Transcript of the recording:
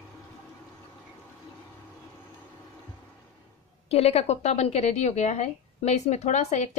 केले का कोफ्ता बनके रेडी हो गया है। मैं इसमें थोड़ा सा एक